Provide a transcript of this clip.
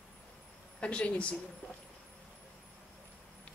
Как же они зиму плакали.